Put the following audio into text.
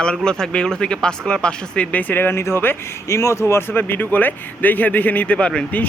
কালারগুলো থাকবে, এগুলো থেকে 5 কালার 5টা সেট বেশি টাকা নিতে হবে। ইমো অথবা হোয়াটসঅ্যাপে ভিডিও কলে দেখে দেখে নিতে পারবেন।